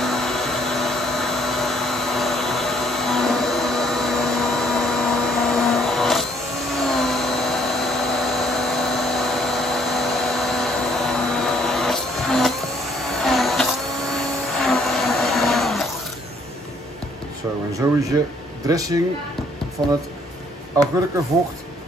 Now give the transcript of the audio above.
Zo, en zo is je dressing van het augurkenvocht.